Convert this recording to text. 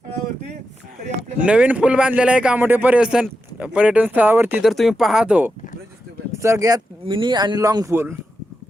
नवीन पूल बांधलेला आहे कामोठे पर्यटन स्थळावरती. तर तुम्ही पाहतो सगळ्यात मिनी आणि लॉंग पूल.